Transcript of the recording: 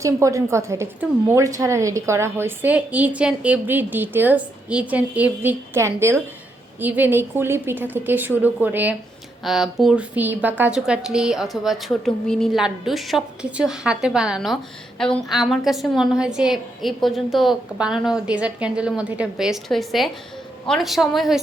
Important কথা, এটা কিন্তু মোল্ড ছাড়া রেডি করা হয়েছে। Each and every details, each and every candle, even এই কুলি পিঠা থেকে শুরু করে বরফি বা কাজু কাটলি অথবা ছোট মিনি লাড্ডু, সব কিছু হাতে বানানো। এবং আমার কাছে মনে হয় যে এই পর্যন্ত বানানো ডেজার্ট ক্যান্ডেলের মধ্যে এটা বেস্ট হয়েছে। অনেক সময় হয়েছে।